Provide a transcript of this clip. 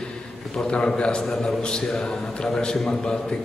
che portano il gas dalla Russia attraverso il Mar Baltico.